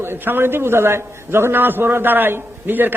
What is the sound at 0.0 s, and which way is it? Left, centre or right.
A man's voice, right.